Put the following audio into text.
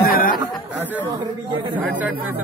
Side side.